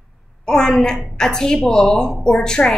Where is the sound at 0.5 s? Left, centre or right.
Centre.